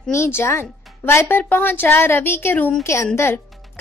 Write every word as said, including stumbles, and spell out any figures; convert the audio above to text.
अपनी जान। वाइपर पहुंचा रवि के रूम के अंदर।